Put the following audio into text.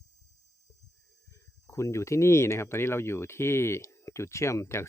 คุณอยู่ที่นี่นะครับ ตอนนี้เราอยู่ที่จุดเชื่อมจาก